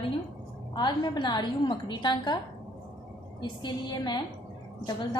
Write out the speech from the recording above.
रही हूँ। आज मैं बना रही हूँ मकड़ी टांका। इसके लिए मैं डबल।